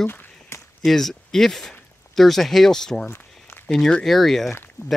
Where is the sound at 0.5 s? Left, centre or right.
Left.